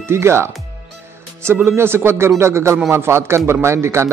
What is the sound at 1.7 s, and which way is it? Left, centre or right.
Speech, right.